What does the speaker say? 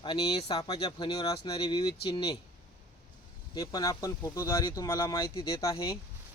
आणि सापाच्या फणीवर असणारे विविध चिन्हे ते पण आपण फोटोद्वारे तुम्हाला माहिती देत आहे.